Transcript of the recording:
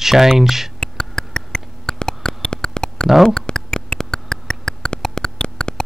Change. No?